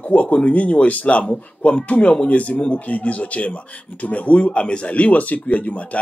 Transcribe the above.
Kuwa kwenu nyinyi Waislamu kwa mtume wa Mwenyezi Mungu kiigizo chema. Mtume huyu amezaliwa siku ya Jumatatu.